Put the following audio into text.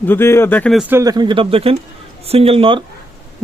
যদি দেখেন স্টাইল দেখেন, গেটআপ দেখেন, সিঙ্গেল নর।